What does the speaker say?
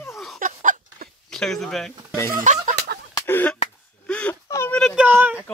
Close the bag. Babies. I'm gonna die.